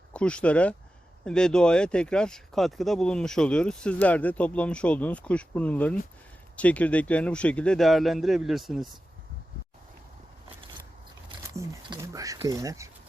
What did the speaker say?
Kuşlara ve doğaya tekrar katkıda bulunmuş oluyoruz. Sizler de toplamış olduğunuz kuşburnuların çekirdeklerini bu şekilde değerlendirebilirsiniz. Yine bir başka yer.